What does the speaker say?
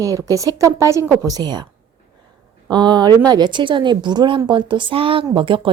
이렇게 색감 빠진 거 보세요. 얼마 며칠 전에 물을 한번 또 싹 먹였거든요.